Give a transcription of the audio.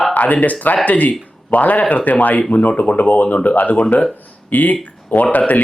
അതിന്റെ സ്ട്രാറ്റജി വളരെ കൃത്യമായി മുന്നോട്ട് കൊണ്ടുപോകുന്നുണ്ട്. അതുകൊണ്ട് ഈ ഓട്ടത്തിൽ,